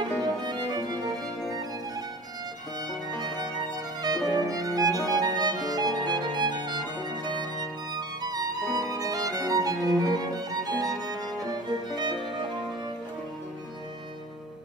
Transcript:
(no speech)